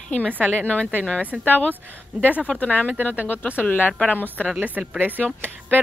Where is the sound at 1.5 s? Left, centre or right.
Left.